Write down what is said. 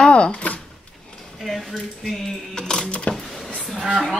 Oh. Everything. Our